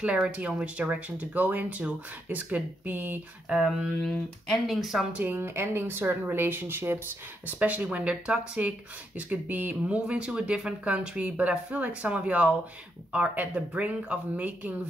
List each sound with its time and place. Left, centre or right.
0.0 s speech: centre
3.4 s speech: centre
4.0 s speech: centre
5.1 s speech: right
5.4 s speech: right
7.4 s speech: right